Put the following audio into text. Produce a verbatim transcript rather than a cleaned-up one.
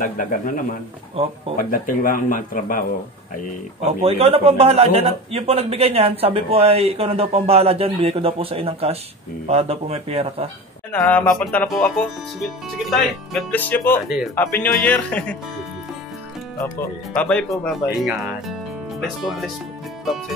Dagdagan na naman. Opo. Pagdating lang ng mga trabaho, ay Opo, ikaw na po ang bahala dyan. At yun po nagbigay niyan, sabi po ay ikaw na daw po ang bahala dyan. Bigay ko daw po sa inang cash Hmm. para daw po may pera ka. Ah, mapunta na po ako. Sige, sige tay. God bless you po. Happy New Year. Opo. Bye-bye po, bye-bye. Ingat. Bless po, bless po. Dito lang sa